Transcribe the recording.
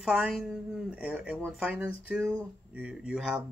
Find M1 Finance too. You have